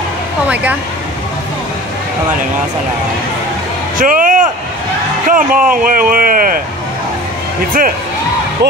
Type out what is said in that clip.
Oh my god！慢慢来啊，再来。 Shoot! Come on, 微微，一次。